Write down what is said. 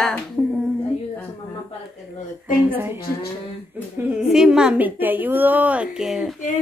Ayuda a su mamá para que lo detenga su chicha. Sí, mami, te ayudo a que...